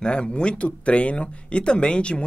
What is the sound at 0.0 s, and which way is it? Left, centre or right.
Speech, left.